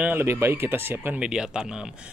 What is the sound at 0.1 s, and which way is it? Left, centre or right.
Speech, right.